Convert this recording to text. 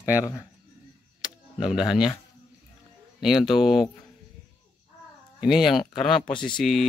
Per mudah-mudahannya. Ini untuk ini yang karena posisi